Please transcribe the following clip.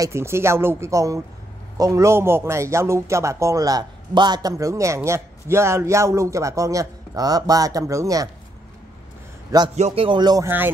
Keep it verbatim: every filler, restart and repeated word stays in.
Thiện sẽ giao lưu cái con con lô một này giao lưu cho bà con là ba trăm rưỡi ngàn nha, giao, giao lưu cho bà con nha. Đó, ba trăm rưỡi ngàn. Rồi vô cái con lô hai.